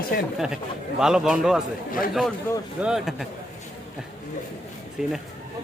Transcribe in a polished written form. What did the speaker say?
ভালো বন্ড আছে। সিনে।